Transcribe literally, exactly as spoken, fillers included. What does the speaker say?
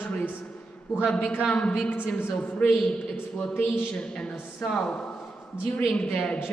Who have become victims of rape, exploitation, and assault during their